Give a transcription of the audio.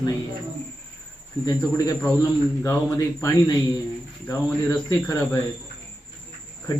नाही आहे आणि त्यांचं कुठे काही प्रॉब्लेम, गावामध्ये पाणी नाही आहे, गावामध्ये रस्ते खराब आहेत. खड्डे.